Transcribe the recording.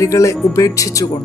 ഉപേക്ഷിച്ചുകൊണ്ട്.